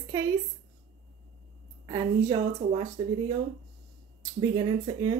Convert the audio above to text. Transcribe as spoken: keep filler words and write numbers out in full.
Case, I need y'all to watch the video beginning to end.